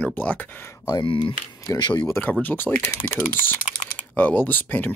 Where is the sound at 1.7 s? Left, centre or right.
Left.